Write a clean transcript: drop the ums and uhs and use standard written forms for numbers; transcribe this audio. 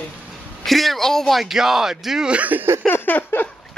He didn't, oh my god, dude.